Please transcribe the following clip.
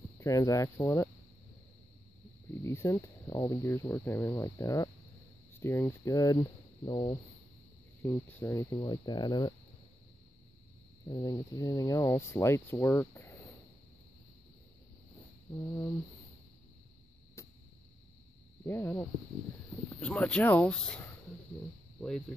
Transaxle in it. Pretty decent. All the gears work and everything like that. Steering's good. No kinks or anything like that in it. I don't think if there's anything else. Lights work. Yeah, I don't think there's much else. Yeah, blades are